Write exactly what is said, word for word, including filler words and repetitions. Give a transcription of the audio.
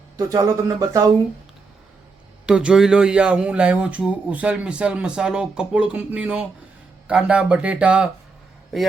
તો ચાલો તમને બતાવું. તો જોઈ લો, અહીંયા હું લાવ્યો છું ઉસલ મિસલ મસાલો કપોળ કંપનીનો, કાંદા, બટેટા. અહીંયા.